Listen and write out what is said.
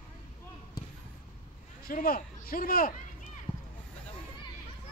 Шурма, Шурма!